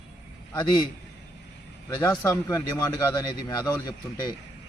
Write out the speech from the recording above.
అది ప్రజాస్వామికమైన డిమాండ్ కాదనేది మేధావులు చెప్తుంటే,